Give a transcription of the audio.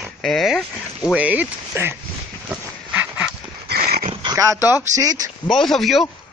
Wait. Κάτω, sit, both of you.